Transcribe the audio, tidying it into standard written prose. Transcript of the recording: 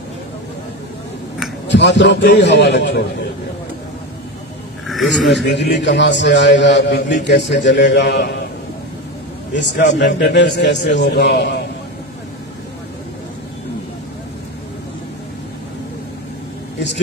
छात्रों के ही हवाले छोड़ दिया गया। इसमें बिजली कहां से आएगा, बिजली कैसे जलेगा, इसका मेंटेनेंस कैसे होगा, इसकी।